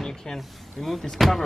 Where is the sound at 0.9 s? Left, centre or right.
Centre.